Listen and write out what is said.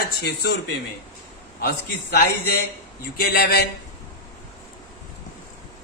600 रुपये में और उसकी साइज है UK 11।